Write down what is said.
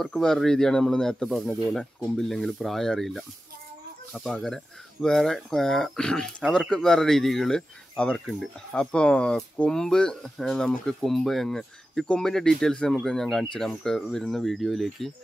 അവർക്ക് വേറെ രീതിയാണ്. നമ്മൾ നേരത്തെ പറഞ്ഞതുപോലെ കൊമ്പില്ലെങ്കിൽ പ്രായം അറിയില്ല. അപ്പോൾ അങ്ങനെ വേറെ അവർക്ക് വേറെ രീതികൾ അവർക്കുണ്ട്. അപ്പോൾ കൊമ്പ് നമുക്ക് കൊമ്പ് എങ്ങനെ ഈ കൊമ്പിന്റെ ഡീറ്റെയിൽസ് നമുക്ക് ഞാൻ കാണിച്ചു തരാം നമുക്ക് വരുന്ന വീഡിയോയിലേക്ക്.